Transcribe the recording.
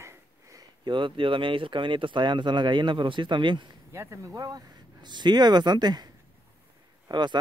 Yo también hice el caminito hasta allá donde están las gallinas, pero sí están bien. ¿Ya te mis huevos? Sí, hay bastante. Hay bastante.